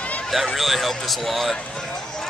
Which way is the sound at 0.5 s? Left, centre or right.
Centre.